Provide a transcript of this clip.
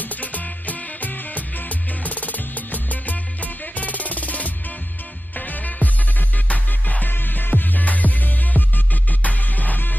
(no speech)